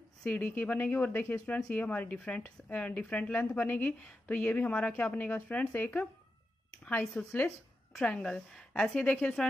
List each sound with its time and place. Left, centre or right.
0.2 s a woman's voice: centre